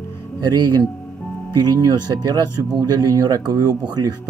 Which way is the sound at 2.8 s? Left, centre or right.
Right.